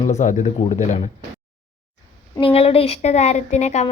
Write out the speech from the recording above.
സാധ്യത കൂടുതലാണ്. നിങ്ങളുടെ ഇഷ്ടതാരത്തിനെ.